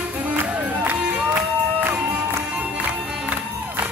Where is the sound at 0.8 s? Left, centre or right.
Right.